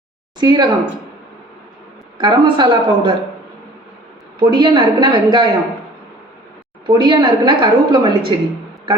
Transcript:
சீரகம், கரம் மசாலா பவுடர், பொடியாக நறுக்குன வெங்காயம், பொடியாக நறுக்குன கருவேப்பிலை மல்லிச்செடி.